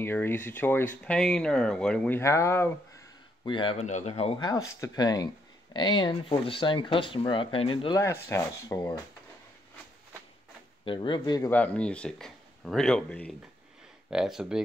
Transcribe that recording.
Your Easy Choice Painter. What do we have? We have another whole house to paint. And for the same customer I painted the last house for. They're real big about music. Real big. That's a big